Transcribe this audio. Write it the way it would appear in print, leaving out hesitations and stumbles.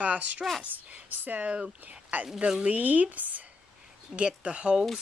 stressed. So the leaves get the holes.